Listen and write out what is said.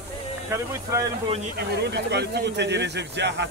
Karibu Israel Mbonyi i Burundi, twari tugutegereje byaha.